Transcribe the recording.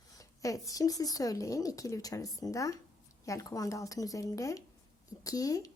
Evet, şimdi siz söyleyin 2 ile 3 arasında yelkovanda altın üzerinde 2.